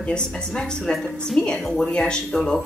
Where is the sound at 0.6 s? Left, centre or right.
Centre.